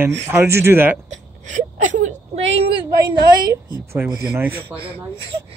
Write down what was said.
And how did you do that? I was playing with my knife. You play with your knife? Your butter knife?